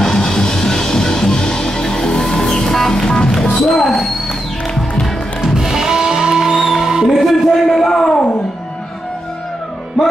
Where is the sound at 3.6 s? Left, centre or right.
Centre.